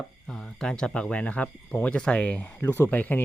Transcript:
การจับปากแหวนนะครับ ผมก็จะใส่ลูกสูบไปแค่นี้